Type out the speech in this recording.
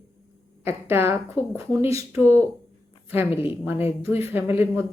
একটা খুব ঘনিষ্ঠ ফ্যামিলি, মানে দুই ফ্যামিলির মধ্যে।